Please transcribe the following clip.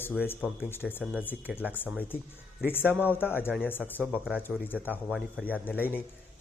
Suez pumping station નજીક કેટલાક સમયથી રિક્ષામાં આવતા અજાણ્યા શખ્સો બકરા ચોરી જતા હોવાની ફરિયાદને લઈને.